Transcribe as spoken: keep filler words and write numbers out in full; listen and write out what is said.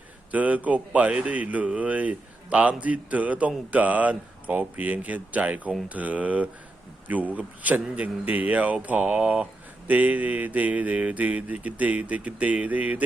เธอก็ไปได้เลย ตามที่เธอต้องการขอเพียงแค่ใจของเธอ อยู่กับฉันอย่างเดียวพอตีตีตีตีตีตีตีตีตีตี